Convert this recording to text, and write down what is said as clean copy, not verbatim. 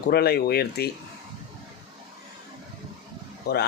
குரலை உயர்த்தி ஒரு.